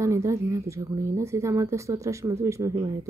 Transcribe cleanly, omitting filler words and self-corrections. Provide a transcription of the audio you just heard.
निद्राधीन तुझ्या गुणी. नसे सामर्थ्य स्तोत्र श्रीमद विष्णू.